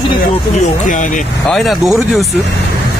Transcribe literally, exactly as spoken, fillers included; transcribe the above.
Bile dörtlü yok yani. Aynen, doğru diyorsun.